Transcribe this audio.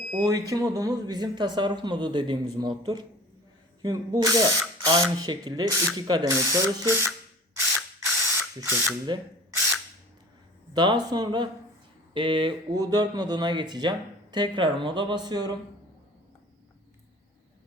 U2 modumuz bizim tasarruf modu dediğimiz moddur. Şimdi burada aynı şekilde iki kademe çalışır. Şu şekilde. Daha sonra U4 moduna geçeceğim. Tekrar moda basıyorum.